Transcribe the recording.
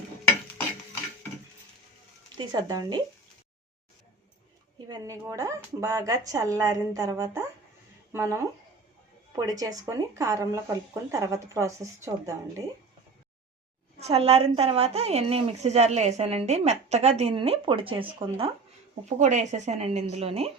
తీసేద్దామండి. ఇవన్నీ కూడా బాగా చల్లారిన తర్వాత మనం పొడి చేసుకొని కారంలో కలుపుకొని తర్వాత ప్రాసెస్ చూద్దామండి. చల్లారిన తర్వాత ఇవన్నీ మిక్సీ జార్లో వేసానండి. మెత్తగా దీన్ని పొడి చేసుకుందాం. ఉప్పు కూడా వేసేసానండి ఇందులోని.